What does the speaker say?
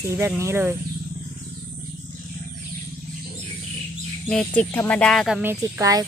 สีแบบนี้เลย เมจิกธรรมดากับเมจิกลาย